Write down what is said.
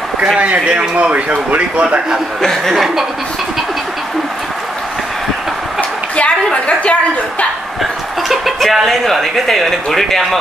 कहाँ यहाँ ड्याममा भइसक्यो, भुँडी कता खान्छ? च्यालेन्ज भनेको च्यालेन्ज हो। च्यालेन्ज भनेको त्यही हो नि, भुँडी ड्याममा।